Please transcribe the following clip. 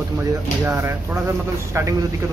मज़ा आ रहा है। थोड़ा सा मतलब स्टार्टिंग में तो दिक्कत।